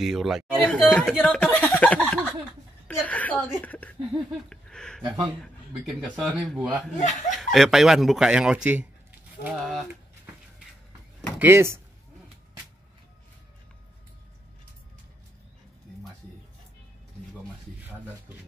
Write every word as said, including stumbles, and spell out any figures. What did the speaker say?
Lagi. Kirim ke Haji Rocker. Biar kesel dia. Emang bikin kesel nih buahnya. Eh, Pak Iwan buka yang Oci. Uh, Kis. Ini masih, ini juga masih ada tuh.